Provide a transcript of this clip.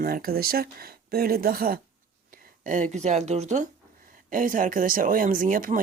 Arkadaşlar böyle daha güzel durdu. Evet arkadaşlar, oyamızın yapım